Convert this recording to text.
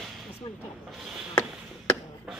This one here.